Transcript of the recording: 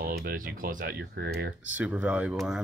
A little bit as you close out your career here. Super valuable.